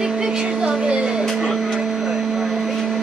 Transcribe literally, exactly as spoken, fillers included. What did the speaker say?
Take pictures of it.